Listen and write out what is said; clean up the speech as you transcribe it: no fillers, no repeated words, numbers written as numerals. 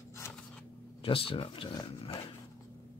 Justin Upton.